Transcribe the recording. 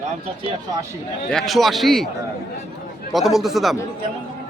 দাম চাচ্ছি 180। 180? কত বলতেছে দাম?